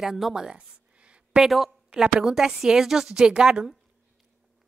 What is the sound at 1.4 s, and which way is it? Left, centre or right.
A woman's voice, centre.